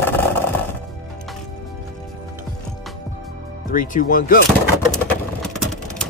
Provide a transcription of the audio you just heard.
3, 2, 1, go.